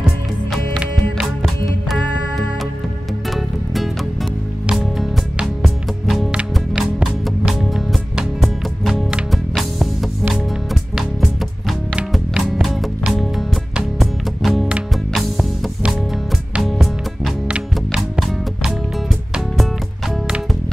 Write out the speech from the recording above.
Quisieron quitar.